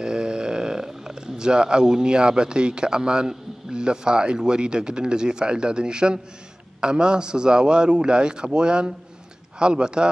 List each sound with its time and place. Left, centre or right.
0.0 s a man's voice: centre